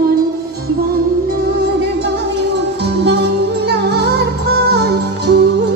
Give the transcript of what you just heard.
বাংলার বায়ু, বাংলার ফল।